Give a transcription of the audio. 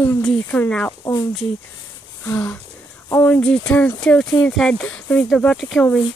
OMG coming out. OMG. OMG, turn tilting his head. He's about to kill me.